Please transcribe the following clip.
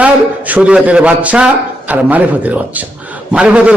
শরীয়তের বাদশা আর মারেফতের বাদশা। মারেফতের।